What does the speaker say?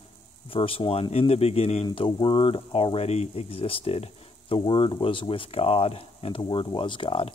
verse 1, in the beginning, the Word already existed. The Word was with God, and the Word was God.